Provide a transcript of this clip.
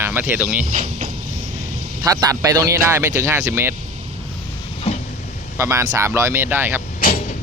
มาเทตรงนี้ ถ้าตัดไปตรงนี้ได้ไม่ถึง 50 เมตร ประมาณ 300 เมตรได้ครับ